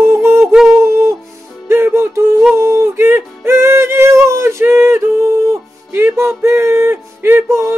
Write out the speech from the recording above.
오고 네버투오기 애니워시도 이바페.